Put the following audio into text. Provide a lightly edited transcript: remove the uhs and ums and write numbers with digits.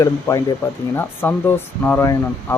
பாயிண்டே பார்த்தீங்கன்னா சந்தோஷ் நாராயணன்.